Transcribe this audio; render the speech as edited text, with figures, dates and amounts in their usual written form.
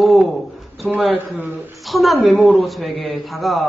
정말 그 선한 외모로 저에게 다가.